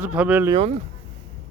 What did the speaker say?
Pavilion.